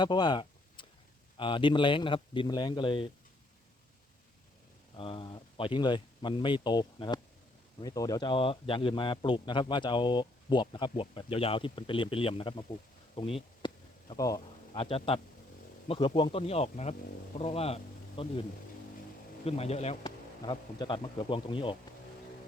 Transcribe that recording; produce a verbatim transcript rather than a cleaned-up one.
เพราะว่า อ่าดินมันแล้งนะครับ ดินมันแล้งก็เลย อ่าปล่อยทิ้งเลย มันไม่โตนะครับ มันไม่โตเดี๋ยวจะเอาอย่างอื่นมาปลูกนะครับ ว่าจะเอาบวบนะครับบวบแบบยาวๆที่เป็นเป็นเหลี่ยมเป็นเหลี่ยมนะครับ มาปลูกตรงนี้ แล้วก็อาจจะตัด มะเขือพวงต้นนี้ออกนะครับ เพราะว่าต้นอื่น ขึ้นมาเยอะแล้วนะครับ ผมจะตัดมะเขือพวงตรงนี้ออก